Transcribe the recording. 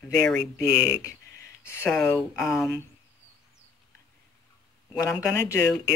very big. So what I'm going to do